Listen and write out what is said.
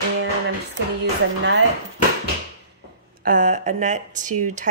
And I'm just going to use a nut to